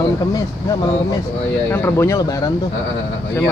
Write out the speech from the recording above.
Malam Kemis, enggak malam Kemis. Oh, iya, kan Rebonya Lebaran tuh. Saya